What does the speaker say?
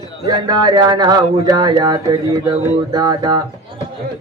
यंदाऱ्याना उजाया कधी दऊ दादा.